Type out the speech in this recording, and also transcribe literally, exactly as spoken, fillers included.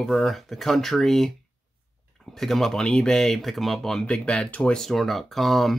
Over the country. Pick them up on eBay, pick them up on big bad toy store dot com.